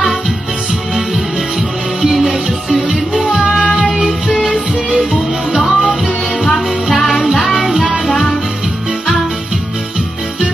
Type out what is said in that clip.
Qui neige sur les bois, il fait si bon dans tes bras. La la la la. 1, 2.